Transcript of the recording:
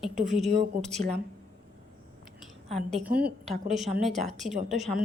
একটু ভিডিও করছিলাম। আর দেখুন ঠাকুরের সামনে যাচ্ছি, যত সামনে।